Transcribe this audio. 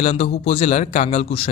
মেলান্দহ উপজেলার কাঙ্গালকুশা।